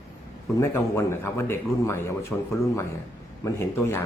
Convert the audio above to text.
คุณไม่กังวลนะครับว่าเด็กรุ่นใหม่เยาวชนคนรุ่นใหม่อะมันเห็นตัวอย่าง